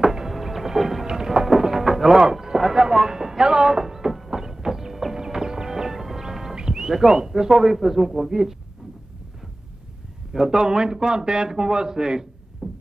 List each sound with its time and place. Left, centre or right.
0.0 s a sound: centre
1.0 s music: centre
6.5 s a sound: right
6.9 s speech: centre
10.3 s speech: centre
10.6 s a man's voice: right
12.6 s music: right